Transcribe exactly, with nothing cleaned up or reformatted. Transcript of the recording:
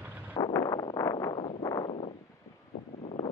(no speech)